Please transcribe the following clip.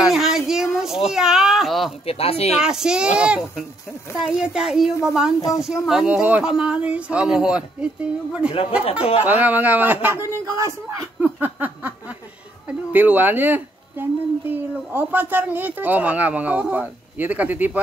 Haji Muskia. Oh, di Tasik. Tasik. Tah ieu teh ieu babantos ieu mantu kamari. Oh, mohon. Itu ieu. Mangga, mangga, mangga. Geuning kelas mah. Aduh. Tiluannya? Janten tilu. Opat sareng itu. Oh, mangga, mangga opat. Ieu teh katitipan.